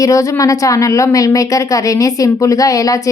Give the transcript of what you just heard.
ఈరోజు మన ఛానల్లో మిల్ మేకర్ కర్రీని సింపుల్గా ఎలా